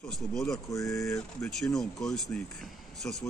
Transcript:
Sloboda koje je većinom korisnik sa svojim.